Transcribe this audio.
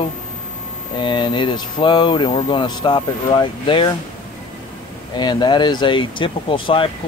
And it is flowed, and we're going to stop it right there. And that is a typical cycle.